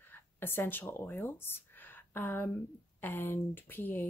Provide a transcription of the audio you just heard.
Essential oils and pH.